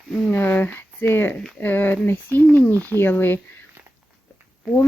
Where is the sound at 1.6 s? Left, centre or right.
Left.